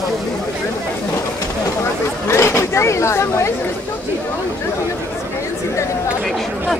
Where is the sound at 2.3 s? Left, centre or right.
Left.